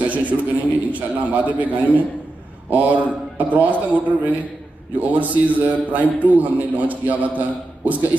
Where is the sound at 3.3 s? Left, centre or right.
Right.